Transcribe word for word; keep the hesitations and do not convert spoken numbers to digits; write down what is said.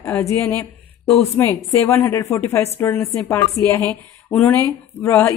G N A, तो उसमें seven hundred forty five students ने पार्ट्स लिया है। उन्होंने।